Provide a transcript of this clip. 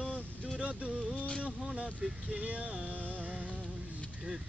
दूरो दूर होना सिक्खेआ।